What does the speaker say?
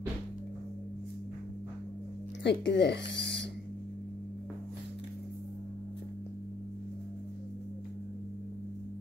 Like this.